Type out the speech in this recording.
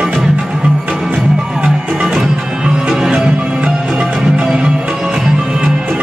(no speech)